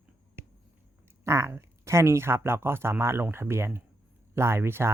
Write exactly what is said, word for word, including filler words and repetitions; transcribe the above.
อ่าแค่นี้ครับเราก็สามารถลงทะเบียน รายวิชา